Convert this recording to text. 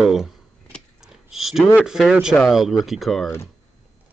Stuart Fairchild rookie card.